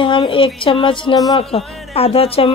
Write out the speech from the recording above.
हम 1 चम्मच नमक, आधा चम्मच।